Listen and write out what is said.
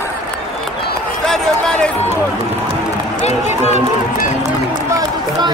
Sadio Mane scored.